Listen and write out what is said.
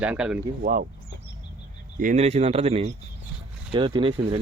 జాంకాయలు కొనికి. వావ్, ఏం తినేసింది అంటారు దీన్ని? ఏదో తినేసింది.